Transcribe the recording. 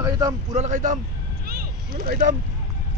लगाई दम, पूरा लगाई दम, पूरा लगाई दम।